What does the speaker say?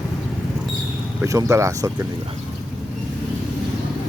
ไปชมตลาดสดกันดีกว่า